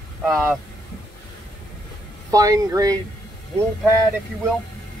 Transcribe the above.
Fine grade wool pad, if you will.